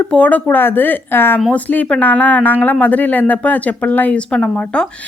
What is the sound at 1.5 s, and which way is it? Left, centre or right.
Speech, left.